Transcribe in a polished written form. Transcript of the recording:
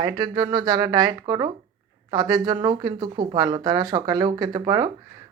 ডায়েটের জন্য যারা ডায়েট করো তাদের জন্যও কিন্তু খুব ভালো, তারা সকালেও খেতে পারো।